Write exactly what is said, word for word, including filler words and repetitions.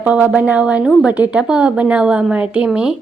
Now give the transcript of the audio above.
પૌવા બનાવવાનું. બટેટા પૌવા બનાવવા માટે મેં